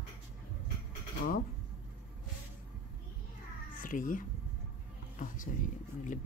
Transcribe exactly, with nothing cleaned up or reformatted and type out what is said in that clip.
of three. Oh, sorry.